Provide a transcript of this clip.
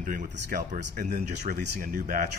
Doing with the scalpers and then just releasing a new batch.